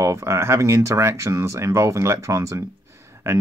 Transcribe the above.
Of having interactions involving electrons and